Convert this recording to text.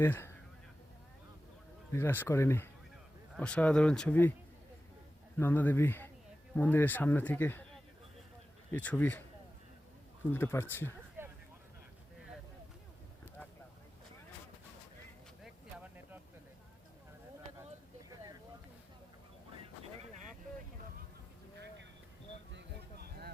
নিরাশ করেনি। অসাধারণ ছবি নন্দাদেবী মন্দিরের সামনে থেকে এই ছবি তুলতে পারছি।